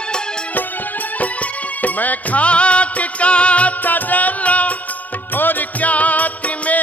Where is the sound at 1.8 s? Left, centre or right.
Left.